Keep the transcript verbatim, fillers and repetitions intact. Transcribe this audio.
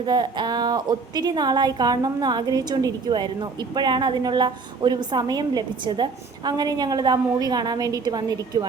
ഒത്തിരി നാളായി കാണണം എന്ന് ആഗ്രഹിച്ചുകൊണ്ടിരിക്കുമായിരുന്നു. ഇപ്പോഴാണ് അതിനുള്ള ഒരു സമയം ലഭിച്ചത്. അങ്ങനെ ഞങ്ങളിത് ആ മൂവി കാണാൻ വേണ്ടിയിട്ട് വന്നിരിക്കുവാണ്.